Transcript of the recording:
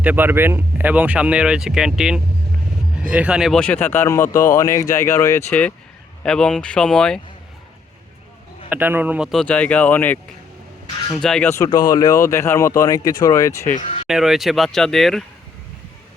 পারবেন এবং সামনে রয়েছে ক্যান্টিন। এখানে বসে থাকার মতো অনেক জায়গা রয়েছে এবং সময় কাটানোর মতো জায়গা অনেক। জায়গা ছোট হলেও দেখার মতো অনেক কিছু রয়েছে। এখানে রয়েছে বাচ্চাদের।